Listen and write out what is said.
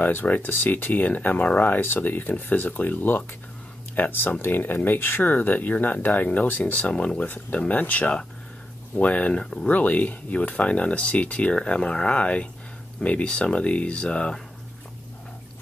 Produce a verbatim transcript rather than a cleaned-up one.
Right, the C T and M R I, so that you can physically look at something and make sure that you're not diagnosing someone with dementia when really you would find on a C T or M R I maybe some of these uh,